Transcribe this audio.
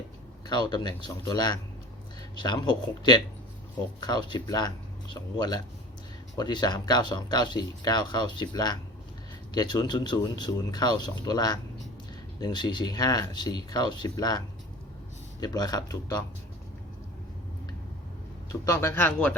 เข้าตำแหน่ง 2 ตัวล่าง 3667 6 เข้า 10 ล่าง 2 งวดแล้วงวดที่ 3 9 2 9 4 9 เข้า 10 ล่าง 7000 0 เข้า 2 ตัวล่าง 1445 4 เข้า 10 ล่าง เรียบร้อยครับ ถูกต้อง ถูกต้องทั้ง 5 งวด